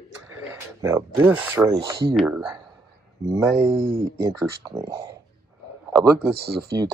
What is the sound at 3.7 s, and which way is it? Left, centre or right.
Speech, right.